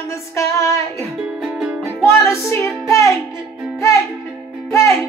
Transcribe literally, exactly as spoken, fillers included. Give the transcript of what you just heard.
In the sky. I wanna see it painted, painted, painted.